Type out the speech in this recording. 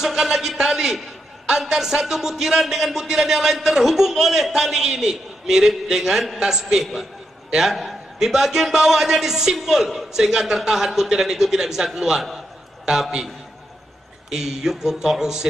Masukkan lagi tali antar satu butiran dengan butiran yang lain terhubung oleh tali ini, mirip dengan tasbih, Pak. Ya, di bagian bawahnya disimpul sehingga tertahan butiran itu tidak bisa keluar. Tapi iyuqta'u.